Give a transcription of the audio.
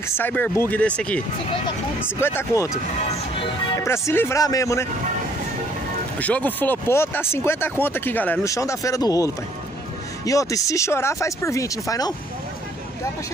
Cyberbug desse aqui? 50 conto. 50 conto. É pra se livrar mesmo, né? O jogo flopou, tá 50 conto aqui, galera. No chão da Feira do Rolo, pai. E outra, e se chorar, faz por 20, não faz não? Dá pra